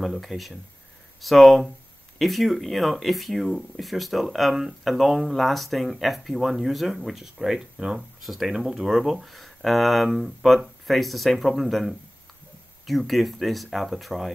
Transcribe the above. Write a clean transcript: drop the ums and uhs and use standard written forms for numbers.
My location. So if you know, if you're still a long-lasting FP1 user, which is great, you know, sustainable, durable, but face the same problem, then do give this app a try.